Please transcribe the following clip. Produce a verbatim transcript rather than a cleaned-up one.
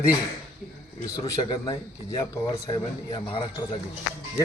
कधीही विसरू शकत नाही की ज्या पवार साहेबांनी या महाराष्ट्रासाठी जे.